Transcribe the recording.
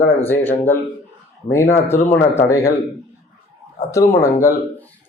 விசேஷங்கள், மெயினாக திருமண தடைகள், திருமணங்கள்.